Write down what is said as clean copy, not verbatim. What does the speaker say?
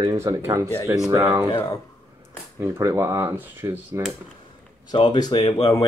And it can spin round. Yeah. And you put it like that and shiznit. So obviously when we